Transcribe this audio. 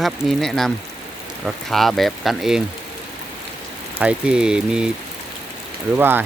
ครับมีแนะนำ ราคาแบบกันเอง ใครที่มี หรือว่า